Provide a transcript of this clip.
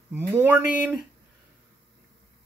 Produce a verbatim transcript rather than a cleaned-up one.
Morning.